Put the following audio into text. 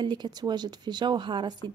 اللي كتواجد في جوهرة سيدي.